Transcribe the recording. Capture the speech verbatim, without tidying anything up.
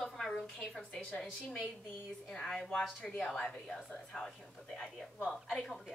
For my room came from Stacia, and she made these, and I watched her D I Y video, so that's how I came up with the idea. Well, I didn't come up with the